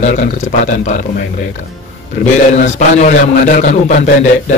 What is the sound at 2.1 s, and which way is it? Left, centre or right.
A man's voice, left.